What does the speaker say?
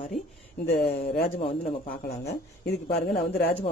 மாதிரி இந்த ராஜ்மா வந்து நம்ம பார்க்கலாங்க. இதுக்கு பாருங்க, நான் வந்து ராஜ்மா.